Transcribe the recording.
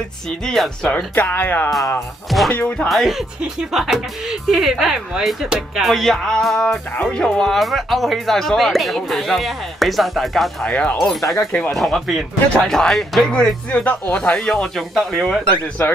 遲啲人上街啊！我要睇。黐埋街，啲你真係唔可以出得街。喂呀，搞錯啊！咩勾起晒所有人嘅好奇心，俾晒大家睇啊！我同大家企埋同一邊，一齊睇，俾佢哋知道得我睇咗，我仲得了咩？第時上。